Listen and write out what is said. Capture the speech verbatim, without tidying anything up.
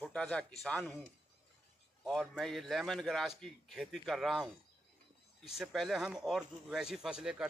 छोटा सा किसान हूँ और मैं ये लेमन ग्रास की खेती कर रहा हूँ। इससे पहले हम और वैसी फसलें कर।